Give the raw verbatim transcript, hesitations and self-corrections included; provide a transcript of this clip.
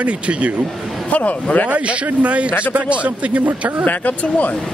Money to you. Hold on. Why up, shouldn't I expect something in return? Back up to one.